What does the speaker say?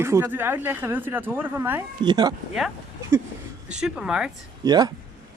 Moet ik dat u uitleggen? Wilt u dat horen van mij? Ja. Ja? De supermarkt. Ja?